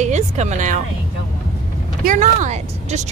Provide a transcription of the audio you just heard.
Is coming out. I ain't going. You're not. Just.